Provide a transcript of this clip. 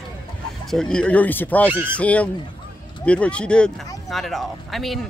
So you're surprised that Sam did what she did? No, not at all. I mean,